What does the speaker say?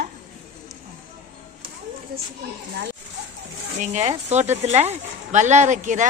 எங்கள் தோட்டத்தில் வல்லாரக்கீரை.